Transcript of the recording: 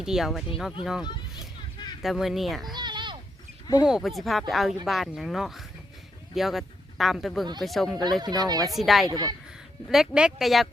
เดียววันนี้เนาะพี่น้อง แต่เมื่อเนี่ย บ่ฮู้เพิ่นสิพาไปเอาอยู่บ้านหยังเนาะ เดี๋ยวก็ตามไปเบิ่งไปชมกันเลยพี่น้องว่าสิได้หรือบ่ เด็กๆก็อยาก